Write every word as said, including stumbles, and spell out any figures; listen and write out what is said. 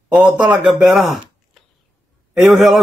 Oo dalagga beeraha iyo wixii.